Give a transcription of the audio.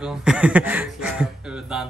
दांत।